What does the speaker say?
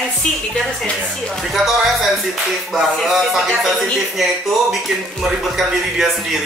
Sensi, Dika tuh sensi. Dika tuh orangnya sensitif banget, saking sensitifnya itu bikin meribetkan diri dia sendiri.